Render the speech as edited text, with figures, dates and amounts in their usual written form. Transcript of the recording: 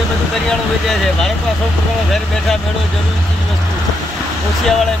બધું કરિયાણું વેચે છે. ભારતમાં સૌ પ્રથમ ઘર બેઠા મેળવો જરૂરી ચીજ વસ્તુ. ઓશિયાવાળા.